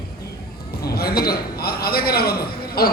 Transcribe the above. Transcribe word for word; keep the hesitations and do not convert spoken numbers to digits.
ആ, എന്നിട്ട് അ- അതെങ്ങനെയാ വന്നത്?